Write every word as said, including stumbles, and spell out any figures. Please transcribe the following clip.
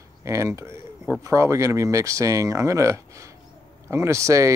And we're probably gonna be mixing, I'm gonna, I'm gonna say